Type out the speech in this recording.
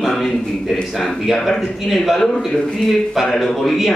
Sumamente interesante y aparte tiene el valor que lo escribe para los bolivianos.